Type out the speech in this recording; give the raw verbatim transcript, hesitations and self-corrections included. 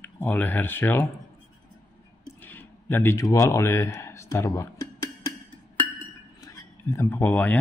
Oleh Herschel dan dijual oleh Starbucks. Ini tampak bawahnya.